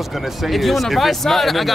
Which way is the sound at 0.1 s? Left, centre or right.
Centre.